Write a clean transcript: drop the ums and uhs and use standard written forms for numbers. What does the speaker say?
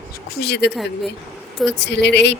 খুশিতে থাকবে। তো ছেলের এই।